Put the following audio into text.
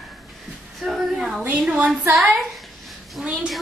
So now lean to one side, lean to